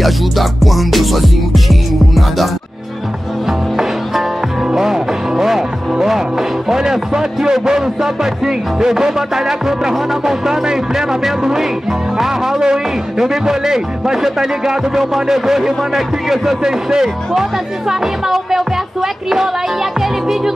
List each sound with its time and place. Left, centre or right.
0.0 s music: centre
3.4 s music: centre
6.8 s speech: centre